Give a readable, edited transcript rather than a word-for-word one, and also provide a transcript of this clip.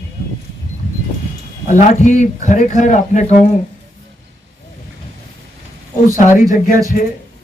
લાઠી ખરેખર આપને કહું, બહુ સારી જગ્યા છે.